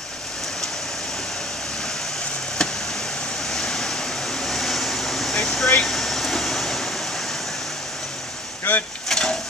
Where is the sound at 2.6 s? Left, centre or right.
Centre.